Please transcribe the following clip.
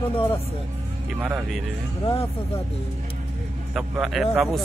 Na hora certa. Que maravilha, viu? Graças a Deus. Então, é para você.